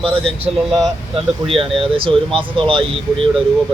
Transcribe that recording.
ജംഗ്ഷനിലുള്ള രണ്ട് കുഴിയാണ്. ഏകദേശം ഒരു മാസത്തോളമായി ഈ കുഴിയുടെ.